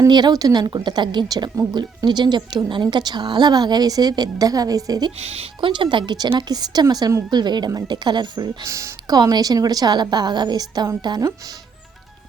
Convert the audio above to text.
Year అవుతుంది అనుకుంటా తగ్గించడం ముగ్గులు, నిజం చెప్తున్నాను. ఇంకా చాలా బాగా వేసేది, పెద్దగా వేసేది, కొంచెం తగ్గించాను. నాకు ఇష్టం అసలు ముగ్గులు వేయడం అంటే, కలర్ఫుల్ కాంబినేషన్ కూడా చాలా బాగా వేస్తూ ఉంటాను.